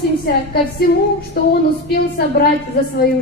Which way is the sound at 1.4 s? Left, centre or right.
Left.